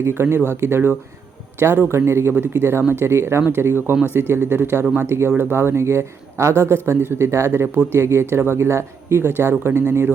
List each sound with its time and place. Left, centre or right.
0.0 s speech: right